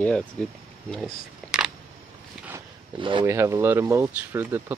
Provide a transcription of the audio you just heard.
Yeah, it's good. Nice. And now we have a lot of mulch for the